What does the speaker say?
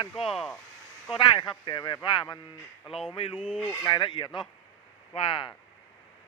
ก็ได้ครับ แต่แบบว่ามันเราไม่รู้รายละเอียดเนาะ ว่า